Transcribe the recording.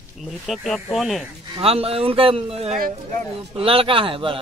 मृतक के आप कौन है? हम उनके लड़का है बड़ा।